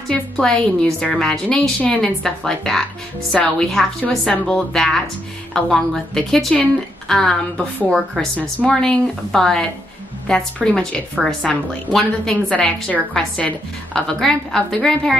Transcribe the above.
Play and use their imagination and stuff like that. So we have to assemble that along with the kitchen before Christmas morning, but that's pretty much it for assembly. One of the things that I actually requested of the grandparents.